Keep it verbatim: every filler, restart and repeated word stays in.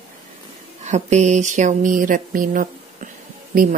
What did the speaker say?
H P Xiaomi Redmi Note lima.